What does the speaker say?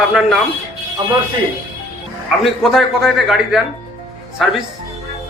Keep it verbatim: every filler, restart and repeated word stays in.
আপনার নাম? অমর সিং। আপনি কোথায় কোথায় গাড়ি দেন সার্ভিস?